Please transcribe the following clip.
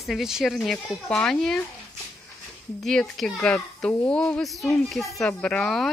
Вечернее купание. Детки готовы, сумки собрали.